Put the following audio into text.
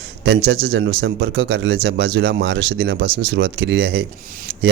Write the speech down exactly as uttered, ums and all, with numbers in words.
त्यांच्याच जनसंपर्क कार्यालयाच्या बाजूला महाराष्ट्र दिनापासून सुरुवात केलेली आहे.